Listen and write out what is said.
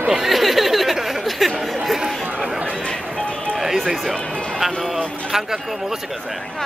いいですよ、いいですよ。感覚を戻してください。